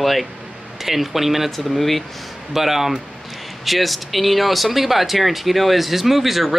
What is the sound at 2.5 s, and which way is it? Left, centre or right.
Speech, centre.